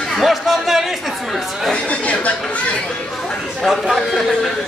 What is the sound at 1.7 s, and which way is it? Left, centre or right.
Speech, left.